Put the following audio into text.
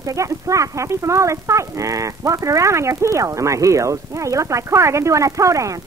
You're getting slap happy from all this fighting. Walking around on your heels. On my heels? Yeah, you look like Corrigan doing a toe dance.